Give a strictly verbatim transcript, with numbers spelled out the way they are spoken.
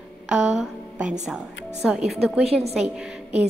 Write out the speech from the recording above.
A pencil. So if the question say, is